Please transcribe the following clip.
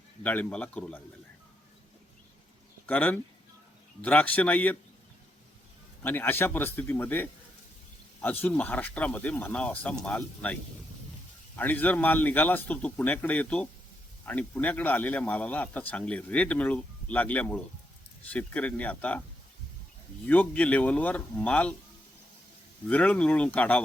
डाळिंबाला करू लागलेला आहे, कारण द्राक्ष नाही आहेत आणि अशा परिस्थितीमध्ये अजून महाराष्ट्रामध्ये म्हणावा असा माल नाही. आणि जर माल निघालाच तर तो पुण्याकडे येतो आणि पुण्याकडे आलेल्या मालाला आता चांगले रेट मिळू लागल्यामुळं शेतकऱ्यांनी आता योग्य लेवलवर माल विरळून विरळून काढावा.